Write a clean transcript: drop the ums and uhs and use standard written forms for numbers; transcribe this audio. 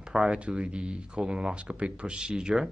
Prior to the colonoscopic procedure.